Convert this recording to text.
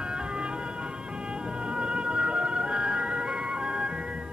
(no speech)